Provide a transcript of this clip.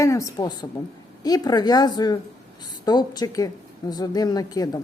Способом. І пров'язую стовпчики з одним накидом.